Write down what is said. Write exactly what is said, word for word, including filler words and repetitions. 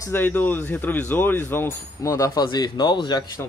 Esses aí dos retrovisores, vamos mandar fazer novos, já que estão